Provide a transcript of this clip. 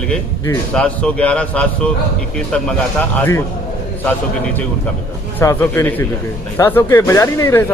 गई। जी। 711 721 तक मंगा था, आज 700 के नीचे उनका मिला। 700 के नीचे बिके, 700 के बाजार ही नहीं रहे।